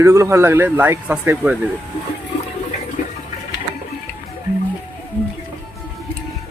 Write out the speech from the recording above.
ভিডিওগুলো ভালো লাগলে লাইক, সাবস্ক্রাইব করে দেবে।